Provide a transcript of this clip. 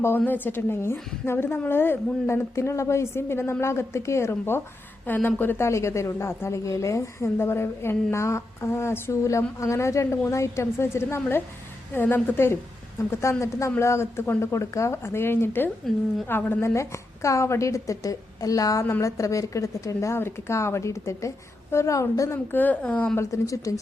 സംഭവം എന്ന് വെച്ചിട്ടുണ്ടെങ്കിൽ അവർ നമ്മൾ മുണ്ടനത്തിനുള്ള പൈസയും പിന്നെ നമ്മൾ അകത്ത് കയറുമ്പോൾ നമുക്കൊരു തളിക തരുന്നുണ്ട്. ആ തളികയിൽ എന്താ പറയുക, എണ്ണ, ശൂലം, അങ്ങനെ 2-3 ഐറ്റംസ് വെച്ചിട്ട് നമുക്ക് തരും. നമുക്ക് തന്നിട്ട് നമ്മൾ അകത്ത് കൊണ്ട് കൊടുക്കുക. അത് കഴിഞ്ഞിട്ട് അവിടെ നിന്ന് തന്നെ കാവടി എടുത്തിട്ട് നമ്മൾ എത്ര പേർക്ക് എടുത്തിട്ടുണ്ട് അവർക്ക് കാവടി എടുത്തിട്ട് ഒരു റൗണ്ട് നമുക്ക് അമ്പലത്തിന് ചുറ്റും.